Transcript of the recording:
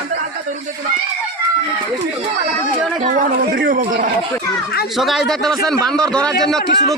So guys, দেখতে পাচ্ছেন বান্দর ধরার জন্য কিছু লোক।